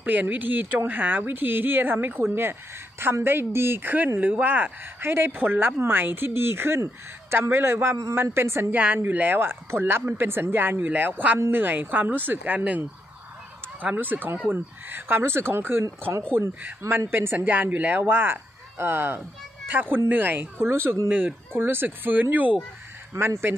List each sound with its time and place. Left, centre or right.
0.0 s speech: right
3.3 s speech: right
8.7 s speech: right
13.9 s speech: right
17.5 s speech: right
21.1 s speech: right
23.1 s speech: right